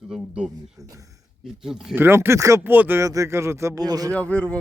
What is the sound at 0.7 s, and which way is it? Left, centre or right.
Speech, right.